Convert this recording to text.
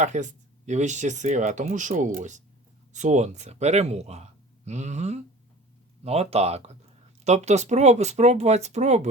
Захист і вищі сили, а тому що ось. Сонце, перемога. Угу. Ну, отак от. Тобто спробувати спробуй.